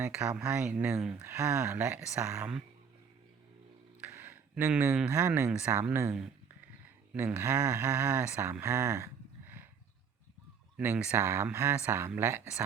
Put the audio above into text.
นะครับให้ 1 5 และ 3 1 1 5 1 3 1 1 5 5 5 3 5 1 3 5 3 และ